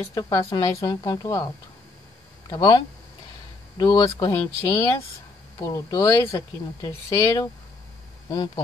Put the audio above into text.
Eu faço mais um ponto alto, tá bom? Duas correntinhas, pulo dois aqui no terceiro, um